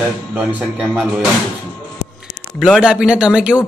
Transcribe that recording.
Donation કેમ્પમાં લોહી આપું છું. બ્લડ આપીને તમે કેવું?